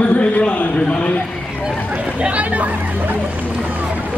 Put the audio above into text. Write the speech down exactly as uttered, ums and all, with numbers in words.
A great run, everybody.